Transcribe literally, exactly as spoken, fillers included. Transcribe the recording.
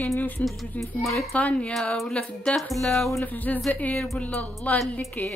يعني واش موجودين في موريتانيا ولا في الداخلة ولا في الجزائر ولا الله اللي كاين.